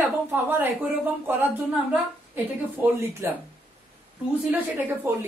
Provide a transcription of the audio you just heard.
এবং পাওয়ার একই রকম করার জন্য আমরা এটাকে 4 লিখলাম, 2 ছিল সেটাকে 4।